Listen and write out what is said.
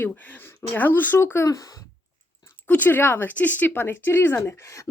галушок кучерявих, чи щипаних, чи різаних.